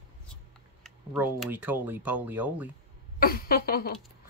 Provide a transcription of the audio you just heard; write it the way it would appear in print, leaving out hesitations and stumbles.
Roly coly poly oly.